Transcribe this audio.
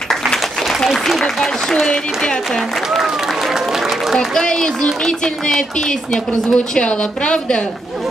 Спасибо большое, ребята. Какая изумительная песня прозвучала, правда?